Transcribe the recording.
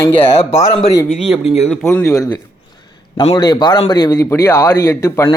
இங்கே பாரம்பரிய விதி அப்படிங்கிறது பொருந்தி வருது. நம்மளுடைய பாரம்பரிய விதிப்படி 6, 8, 12.